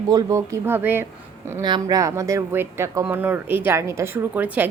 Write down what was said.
বলবো কিভাবে আমরা আমাদের ওয়েটটা কমানোর এই জার্নিটা শুরু করেছি।